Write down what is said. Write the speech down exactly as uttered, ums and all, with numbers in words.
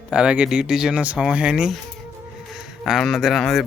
তার আগে ডিউটির জন্য সময় হয়নি। আপনাদের আমাদের।